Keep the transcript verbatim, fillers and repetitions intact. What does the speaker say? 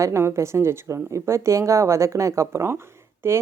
நம்ம பிசைஞ்சு வச்சுக்கணும். இப்போ தேங்காய் வதக்குனதுக்கப்புறம்.